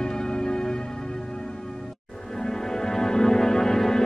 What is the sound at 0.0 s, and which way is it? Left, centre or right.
Music, left.